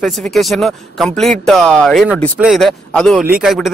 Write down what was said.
Specification complete ಏನು display ಇದೆ ಅದು ಲೀಕ್ ಆಗಿಬಿಟ್ಟಿದೆ.